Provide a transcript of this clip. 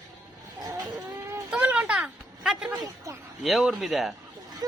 తుమ్మలగుంట, తిరుపతి. ఏ ఊరు మీదే?